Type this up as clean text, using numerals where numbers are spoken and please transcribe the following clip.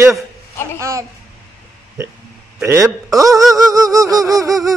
عيب. عيب.